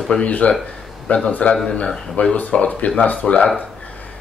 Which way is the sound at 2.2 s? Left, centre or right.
Left.